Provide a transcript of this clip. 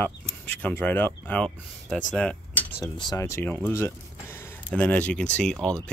She comes right up, out. That's that. Set it aside so you don't lose it. And then as you can see, all the